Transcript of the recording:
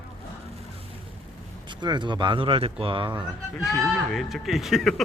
축구장에 누가 마누라를 데리고 와. 형님 왜 적게 얘기해요?